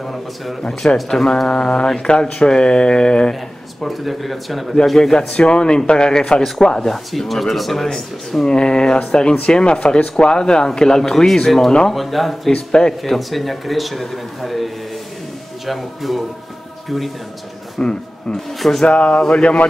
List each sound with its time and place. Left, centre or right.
0.0 s a man's voice: centre
0.6 s speech: centre
3.8 s speech: centre
4.9 s speech: centre
5.3 s speech: left; by 8.5 s centre
8.5 s speech: left; by 12.4 s centre
12.5 s speech: left
13.0 s speech: centre
17.7 s speech: centre
18.9 s speech: left